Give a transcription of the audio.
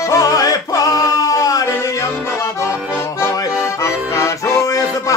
Ой, парень я молодой, а хожу из.